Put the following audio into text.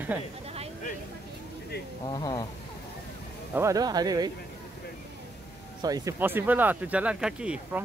Ada highway. Aha. Apa ada highway? So it's impossible lah to jalan kaki from.